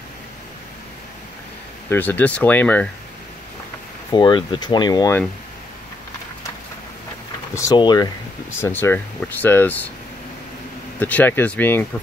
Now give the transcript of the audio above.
There's a disclaimer for the 21, the solar sensor, which says the check is being